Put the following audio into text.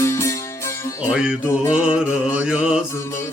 Ay doğar ayazlar.